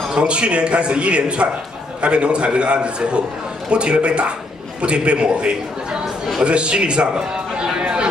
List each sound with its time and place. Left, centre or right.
0.1 s speech: right